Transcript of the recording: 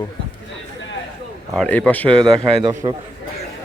আর এই পাশে দেখায় দর্শক।